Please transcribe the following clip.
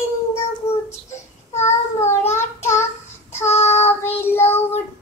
Gujarat Maratha.